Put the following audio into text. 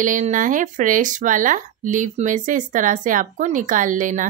लेना है, फ्रेश वाला लीफ में से इस तरह से आपको निकाल लेना।